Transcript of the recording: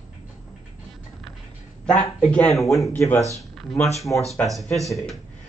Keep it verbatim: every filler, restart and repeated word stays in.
That, again, wouldn't give us much more specificity.